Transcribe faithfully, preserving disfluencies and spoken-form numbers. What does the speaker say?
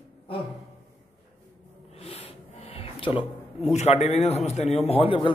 चलो मूछ काटे हुए नहीं समझते नहीं हो माहौल जब।